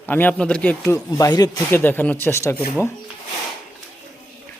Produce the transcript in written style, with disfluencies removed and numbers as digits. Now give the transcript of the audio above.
আমি আপনাদেরকে একটু বাইরের থেকে দেখানোর চেষ্টা করব।